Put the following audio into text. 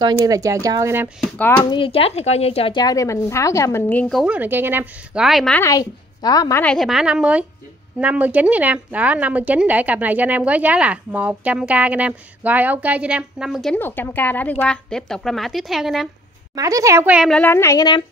Coi như là chờ cho anh em. Còn như chết thì coi như trò chơi đi, mình tháo ra mình nghiên cứu rồi này kia anh em. Rồi mã này, đó, mã này thì mã 50 59 anh em. Đó, 59 để cặp này cho anh em với giá là 100k anh em. Rồi ok cho anh em, 59 100k đã đi qua. Tiếp tục là mã tiếp theo anh em. Mã tiếp theo của em là lên này anh em.